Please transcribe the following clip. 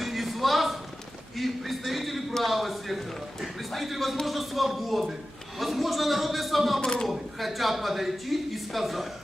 Из вас и представители правого сектора, представители, возможно, свободы, возможно, народной самообороны хотят подойти и сказать.